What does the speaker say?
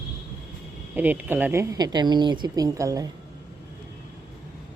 Red কালারে, এটা আমি নিয়েছি পিঙ্ক কালারে।